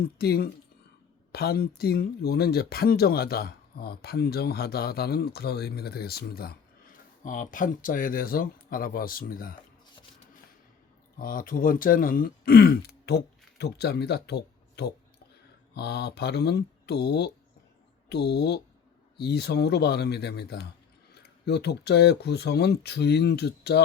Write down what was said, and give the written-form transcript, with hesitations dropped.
띵, 판띵, 요거는 이제 판정하다, 판정하다라는 그런 의미가 되겠습니다. 판자에 대해서 알아보았습니다. 두 번째는 독자입니다. 독. 발음은 뚜, 이성으로 발음이 됩니다. 요 독자의 구성은 주인 주자,